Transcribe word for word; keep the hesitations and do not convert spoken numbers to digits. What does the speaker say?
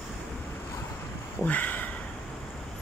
Ой.